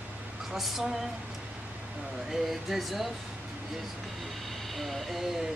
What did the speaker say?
Croissant et des œufs et.